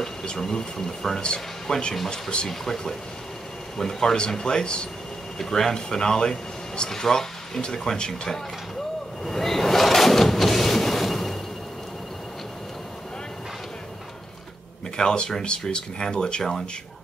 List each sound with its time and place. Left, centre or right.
0.4 s speech: left
2.4 s speech: centre
5.4 s speech: centre
9.2 s a sound: centre
15.0 s speech: left